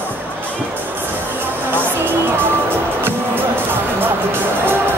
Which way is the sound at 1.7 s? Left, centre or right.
Right.